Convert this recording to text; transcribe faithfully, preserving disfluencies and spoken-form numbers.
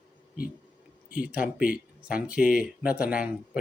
อิ อิทัมปิ สังเค รัตนัง